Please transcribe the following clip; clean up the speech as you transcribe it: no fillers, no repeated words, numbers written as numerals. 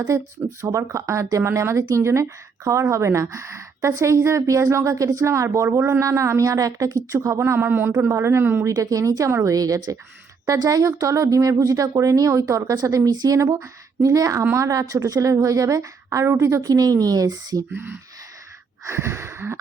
সবার মানে আমাদের তিনজনের খাওয়ার হবে না। তা সেই হিসাবে পেঁয়াজ লঙ্কা কেটেছিলাম। আর বর বললো, না না, আমি আর একটা কিচ্ছু খাবো না, আমার মন টন ভালো না, আমি মুড়িটা খেয়ে নিয়েছি, আমার হয়ে গেছে। তা যাই হোক, চলো ডিমের ভুজিটা করে নিয়ে ওই তরকার সাথে মিশিয়ে নেবো, নিলে আমার আর ছোটো ছেলের হয়ে যাবে। আর রুটি তো কিনেই নিয়ে এসেছি।